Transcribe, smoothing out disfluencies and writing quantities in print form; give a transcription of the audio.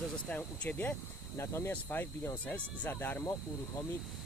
Zostają u Ciebie, natomiast 5 Billion Sales za darmo uruchomi.